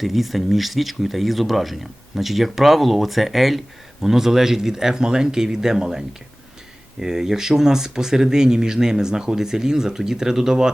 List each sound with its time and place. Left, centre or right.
0.0 s speech: centre